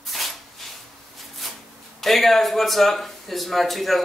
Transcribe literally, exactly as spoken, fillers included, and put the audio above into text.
Hey guys, what's up? This is my two thousand.